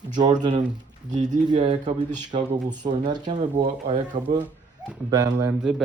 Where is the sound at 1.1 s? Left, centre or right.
Right.